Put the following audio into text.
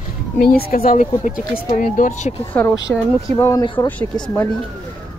Мені сказали купити якісь помідорчики хороші. Ну, хіба вони хороші, якісь малі.